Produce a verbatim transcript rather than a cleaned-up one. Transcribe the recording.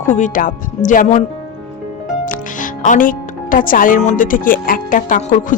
খুবই টাফ। যেমন অনেকটা চালের মধ্যে থেকে একটা কাঁকর খুঁজে।